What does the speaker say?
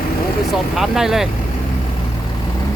โทรไปสอบถามได้เลย